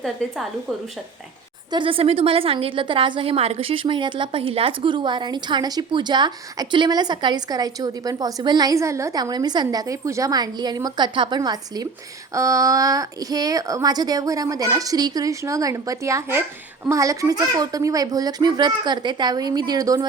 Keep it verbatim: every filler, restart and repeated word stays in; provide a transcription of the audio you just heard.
तर ते चालू करू शकताय. तर जसं मी तुम्हाला सांगितलं, तर आज आहे मार्गशीर्ष महिन्यातला पहिलाच गुरुवार आणि छान अशी पूजा ॲक्च्युली मला सकाळीच करायची होती, पण पॉसिबल नाही झालं, त्यामुळे मी संध्याकाळी पूजा मांडली आणि मग कथा पण वाचली. हे माझ्या देवघरामध्ये ना श्रीकृष्ण गणपती आहेत. महालक्ष्मीचा फोटो मी वैभवलक्ष्मी व्रत करते त्यावेळी मी दीड दोन.